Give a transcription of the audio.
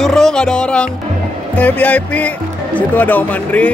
Euro nggak ada orang. Kayak VIP. Situ ada Om Andri.